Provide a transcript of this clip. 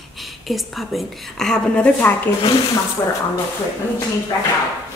It's popping. I have another package. Let me put my sweater on real quick. Let me change back out.